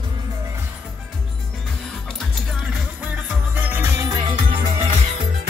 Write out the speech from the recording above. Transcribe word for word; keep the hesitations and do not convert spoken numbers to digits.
What you gonna do when I forget your name, baby?